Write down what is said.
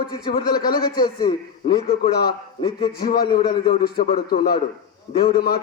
విడుదల కలుగ చేసి నీకు కూడా నిత్య జీవాన్ని ఇవ్వడానికి దేవుడు ఇష్టపడుతున్నాడు. దేవుడి మాట.